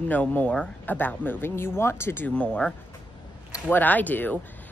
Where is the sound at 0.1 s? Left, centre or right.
Left.